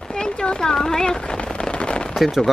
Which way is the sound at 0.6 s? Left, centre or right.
Centre.